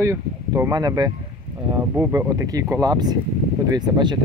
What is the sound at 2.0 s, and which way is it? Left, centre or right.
Speech, right.